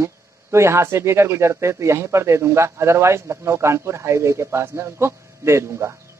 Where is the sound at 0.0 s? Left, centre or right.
Right.